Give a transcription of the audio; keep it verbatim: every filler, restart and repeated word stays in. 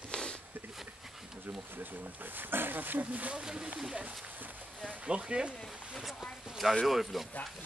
Ik was helemaal gedesorïenteerd. Nog een keer? Ja, heel even dan.